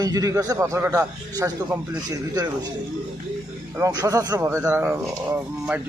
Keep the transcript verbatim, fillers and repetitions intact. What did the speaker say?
Injury করছে পাথরঘাটা স্বাস্থ্য কমপ্লেক্সের ভিতরে বসে এবং সশস্ত্রভাবে তারা।